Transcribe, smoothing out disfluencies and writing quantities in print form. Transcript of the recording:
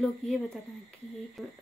लोग ये बताना कि।